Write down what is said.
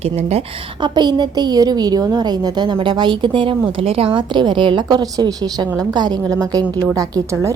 അപ്പോൾ ഇന്നത്തെ ഈ ഒരു വീഡിയോ എന്ന് പറയുന്നത് നമ്മുടെ വൈകുന്നേരം മുതൽ രാത്രി വരെയുള്ള കുറച്ച് വിശേഷങ്ങളും കാര്യങ്ങളുമൊക്കെ ഇൻക്ലൂഡ് ആക്കിയിട്ടുള്ള.